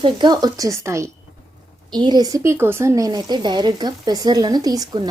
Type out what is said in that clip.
పర్ఫెక్ట్గా వచ్చేస్తాయి. ఈ రెసిపీ కోసం నేనైతే డైరెక్ట్గా పెసర్లను తీసుకున్నాను.